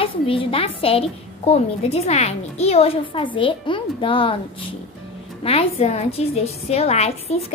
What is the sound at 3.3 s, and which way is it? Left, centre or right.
A woman's voice, centre.